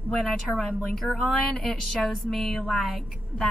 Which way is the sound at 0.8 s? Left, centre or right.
Left.